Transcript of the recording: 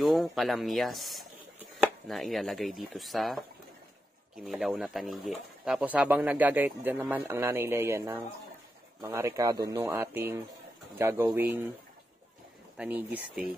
Yung kalamyas na ilalagay dito sa kinilaw na tanigue. Tapos habang naggagayat din naman ang Nanay Leia ng mga rekado nung ating gagawing tanigi steak.